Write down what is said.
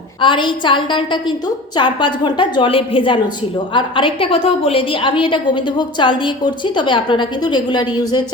আর এই চাল ডালটা কিন্তু 4-5 ঘন্টা জলে ভেজানো ছিল। আর আরেকটা কথাও বলে দিই, আমি এটা গোবিন্দভোগ চাল দিয়ে করছি, তবে আপনারা কিন্তু রেগুলার ইউজের।